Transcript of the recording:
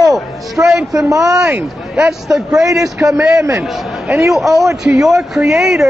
Strength, and mind. That's the greatest commandment. And you owe it to your Creator.